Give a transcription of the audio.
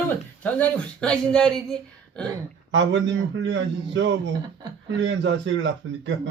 전사님 훌륭하신다 그러지. 어? 아버님이 훌륭하시죠. 뭐 훌륭한 자식을 낳으니까.